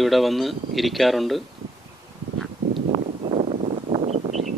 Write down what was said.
ഇവിടെ വന്ന് ഇരിക്കാറുണ്ട്.